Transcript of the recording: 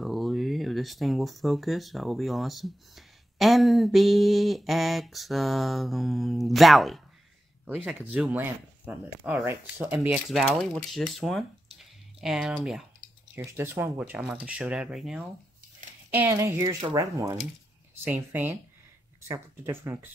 If this thing will focus, that will be awesome. MBX Valley. At least I could zoom in from it. Alright, so MBX Valley, which is this one. And yeah, here's this one, which I'm not going to show that right now. And here's the red one. Same thing, except with the different.